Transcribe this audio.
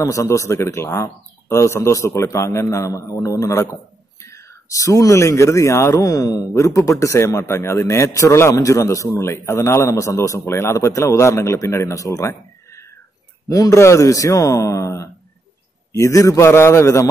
நம்ம சந்தோஷத்தை கெடுக்கலாம், அதாவது சந்தோஷத்தை குலைப்பாங்கன்னு ஒன்று நடக்கும். சூழ்நிலைங்கிறது யாரும் விருப்பப்பட்டு செய்ய மாட்டாங்க, அது நேச்சுரலா அமைஞ்சிரும் அந்த சூழ்நிலை. அதனால நம்ம சந்தோஷம் குலையலாம். அதை பத்திலாம் உதாரணங்களை பின்னாடி நான் சொல்றேன். மூன்றாவது விஷயம், எதிர்பாராத விதமா.